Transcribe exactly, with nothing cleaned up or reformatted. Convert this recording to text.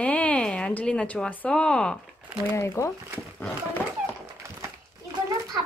네, 안젤리나 좋아서. 뭐야 이거? 이거는 이거는.